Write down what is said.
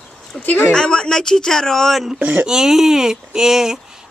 I want my chicharron. Eh.